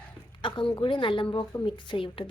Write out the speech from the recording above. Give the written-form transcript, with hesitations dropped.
ഒക്കെ കൂടി നല്ലപോലെ മിക്സ് ചെയ്യും കേട്ടോ.